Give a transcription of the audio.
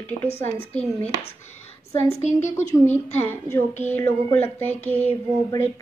To sunscreen myths. Sunscreen के कुछ myth हैं जो कि लोगों को लगता है कि वो बड़े।